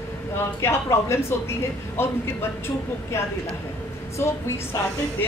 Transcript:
क्या प्रॉब्लम्स होती है और उनके बच्चों को क्या देना है। So we started.